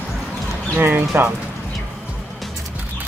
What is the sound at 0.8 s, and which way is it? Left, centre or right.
Speech, right.